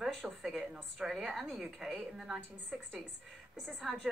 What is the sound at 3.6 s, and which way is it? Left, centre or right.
Speech, centre.